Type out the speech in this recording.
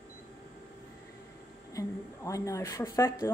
And I know for a fact that